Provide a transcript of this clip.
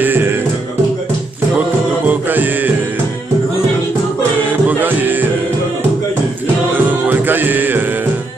Bokaye. Bokaye. Bokaye.